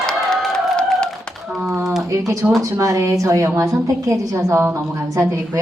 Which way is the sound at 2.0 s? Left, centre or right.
Right.